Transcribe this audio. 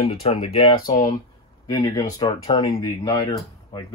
To turn the gas on. Then you're going to start turning the igniter like